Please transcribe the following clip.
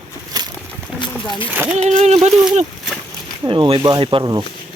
Ayun, ayun, ayun, bado, ayun. Ayun, may bahay pa ron, oh.